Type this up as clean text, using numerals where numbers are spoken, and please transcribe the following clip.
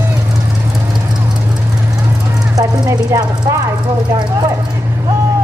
In fact, we may be down to 5 really darn quick.